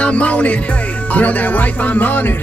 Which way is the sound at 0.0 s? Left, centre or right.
Left.